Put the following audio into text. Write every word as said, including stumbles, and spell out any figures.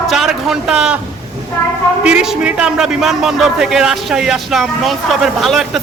চার ঘন্টা তিরিশ মিনিট আমরা বিমানবন্দর থেকে রাজশাহী আসলাম। ননস্টপের ভালো একটা।